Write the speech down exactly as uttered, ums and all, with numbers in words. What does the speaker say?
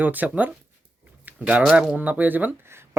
হচ্ছে আপনার গারারা এবং ওন্না পেয়ে যাবেন।